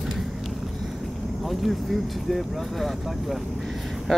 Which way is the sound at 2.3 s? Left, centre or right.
Centre.